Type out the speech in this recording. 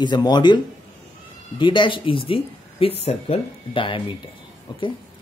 Is a module, D dash is the pitch circle diameter. Okay.